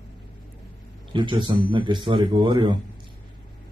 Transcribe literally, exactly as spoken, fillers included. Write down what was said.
Jučer sam neke stvari govorio.